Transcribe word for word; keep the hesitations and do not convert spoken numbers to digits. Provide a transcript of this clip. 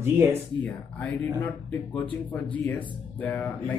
G S. Yeah, I did not take coaching for G S. Uh, like.